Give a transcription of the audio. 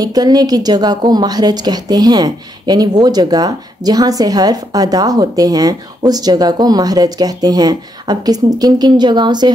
निकलने की जगह को मखरज कहते हैं, यानी वो जगह जहाँ से हर्फ अदा होते हैं उस जगह को मखरज कहते हैं। अब किन किन जगहों से